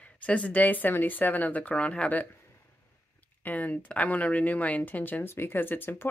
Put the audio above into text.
So this is day 77 of the Quran habit, and I want to renew my intentions because it's important.